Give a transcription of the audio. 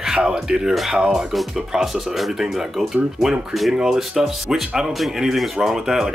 How I did it or how I go through the process of everything that I go through when I'm creating all this stuff, which I don't think anything is wrong with that. Like,